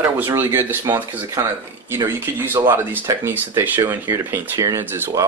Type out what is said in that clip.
It was really good this month because it kind of, you know, you could use a lot of these techniques that they show in here to paint Tyranids as well.